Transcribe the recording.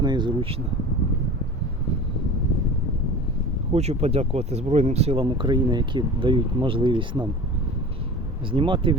І зручно. Хочу подякувати Збройним силам України, які дають можливість нам знімати.